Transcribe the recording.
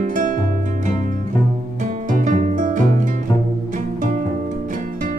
(no speech)